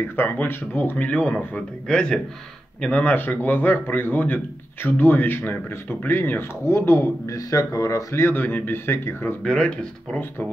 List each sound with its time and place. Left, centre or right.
0.1 s speech: left
0.9 s speech: left
1.9 s speech: centre
2.9 s speech: left
6.8 s speech: left
7.2 s speech: left
8.3 s speech: left
9.4 s speech: centre